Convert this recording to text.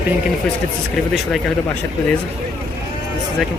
Quem não for inscrito, se inscreva, deixa o like, ajuda bastante, beleza? Se quiser que